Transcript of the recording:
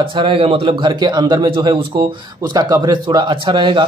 अच्छा रहेगा, मतलब घर के अंदर में जो है उसका कवरेज थोड़ा अच्छा रहेगा।